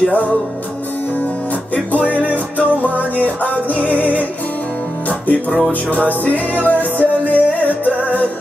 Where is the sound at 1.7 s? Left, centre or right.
Left.